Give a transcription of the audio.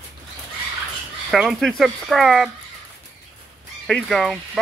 Tell them to subscribe. He's gone. Bye.